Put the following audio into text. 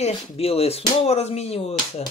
Белые снова размениваются.